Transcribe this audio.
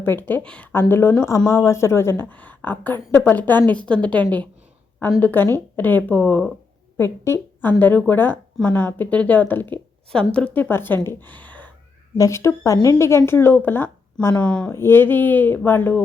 పెడితే అందులోనూ అమావాస్య రోజున అఖండ ఫలితాన్ని ఇస్తుందటండి. అందుకని రేపు పెట్టి అందరూ కూడా మన పితృదేవతలకి సంతృప్తి పరచండి. నెక్స్ట్ 12 గంటల లోపల మనం ఏది వాళ్ళు.